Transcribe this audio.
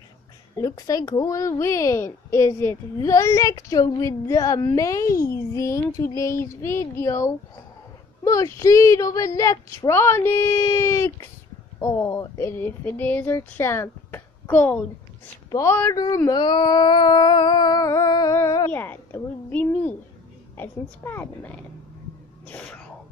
Looks like who will win? Is it the Electrode with the amazing today's video Machine of Electronics? Or if it is our champ called Spider-Man? Yeah, that would be me, as in Spider-Man.